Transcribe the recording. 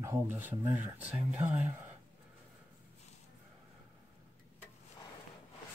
Hold this and measure at the same time.